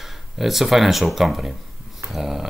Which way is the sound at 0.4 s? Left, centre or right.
Centre.